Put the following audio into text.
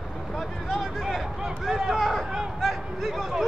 Dawaj, wyżej! Wyżej! Ej, Nigo,